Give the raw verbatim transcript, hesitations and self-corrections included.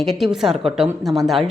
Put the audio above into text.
நெகட்டிவ்ஸாக இருக்கட்டும், நம்ம அந்த அழு.